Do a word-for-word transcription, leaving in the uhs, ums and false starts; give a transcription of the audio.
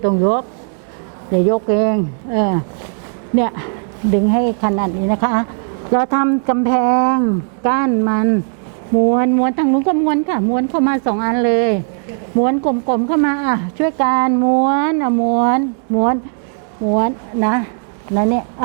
ต้องยก เดี๋ยวยกเองเออ เนี่ย ดึงให้ขนาดนี้นะคะเราทำกำแพงกั้นมันม้วนม้วนทางนู้นก็ม้วนค่ะม้วนเข้ามาสองอันเลย ม้วนกลมๆเข้ามาอ่ะช่วยกันม้วนอ่ะม้วนม้วน ม้วนนะนะเนี่ย